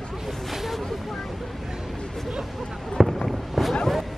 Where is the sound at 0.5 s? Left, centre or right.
Centre.